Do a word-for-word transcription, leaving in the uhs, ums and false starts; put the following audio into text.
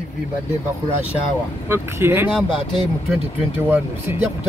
V mbadde nva ku rush hour. Okay. Neŋŋamba ate mu twenty twenty-one sijja.